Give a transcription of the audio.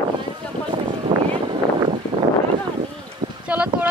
चलो तोड़ा।